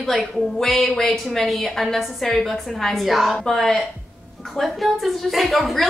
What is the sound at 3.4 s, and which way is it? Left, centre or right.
A woman's voice, centre.